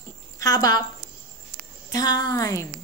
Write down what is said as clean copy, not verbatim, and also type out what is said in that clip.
How about time?